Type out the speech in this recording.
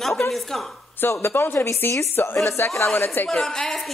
I've been this calm. So the phone's gonna be seized. So in a second, I'm gonna take it. I'm asking.